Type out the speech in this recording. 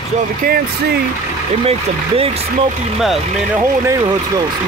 So if you can't see, it makes a big smoky mess. Man, the whole neighborhood's filled with smoke.